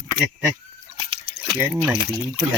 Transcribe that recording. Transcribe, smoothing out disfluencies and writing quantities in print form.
என்ன இது இப்படி?